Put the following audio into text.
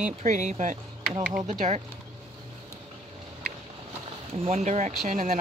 Ain't pretty, but it'll hold the dirt in one direction, and then